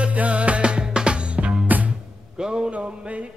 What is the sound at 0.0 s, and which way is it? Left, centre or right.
Music, right.